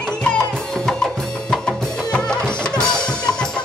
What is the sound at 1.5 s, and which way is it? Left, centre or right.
Music, centre.